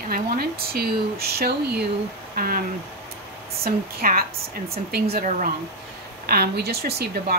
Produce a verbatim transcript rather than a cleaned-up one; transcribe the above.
And I wanted to show you um, some caps and some things that are wrong. Um, we just received a box.